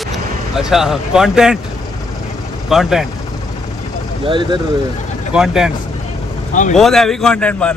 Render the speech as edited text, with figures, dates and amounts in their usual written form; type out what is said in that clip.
अच्छा, content content यार इधर कंटेंट बहुत हैवी कंटेंट बन।